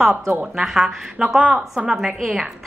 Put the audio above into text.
ตอบโจทย์นะคะ แล้วก็สำหรับแน็กเองอะ